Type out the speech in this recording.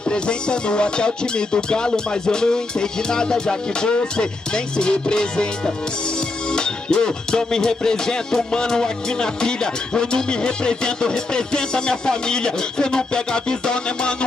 Representando até o time do Galo, mas eu não entendi nada, já que você nem se representa. Eu não me represento, mano, aqui na trilha. Eu não me represento, representa minha família. Cê não pega a visão, né, mano?